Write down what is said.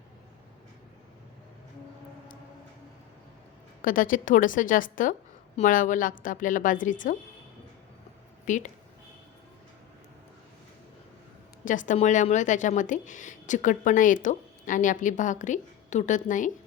कदाचित थोडंसं जास्त मळावं लागतं आपल्याला बाजरीचं पीठ. जास्त मळल्यामुळे त्याच्यामध्ये चिकटपणा येतो आणि आपली भाकरी तुटत नाही.